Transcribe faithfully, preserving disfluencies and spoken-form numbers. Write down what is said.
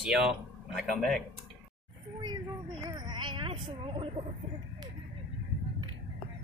See y'all when I come back. Four years old and I still don't want to go up there.